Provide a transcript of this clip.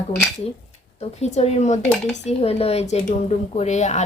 করছি। তো খিচুড়ির মধ্যে দিছি হলো এই যে ডুমডুম করে।